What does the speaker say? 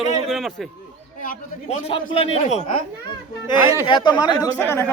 কোন সবগুলো নিয়ে নেবো? এত মানুষ ঢুকছে কেন?